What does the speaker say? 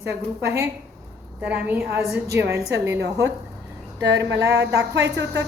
Group आहे. तर आम्ही आज जेवायला चाललेलो आहोत. तर मला दाखवायचं होतं.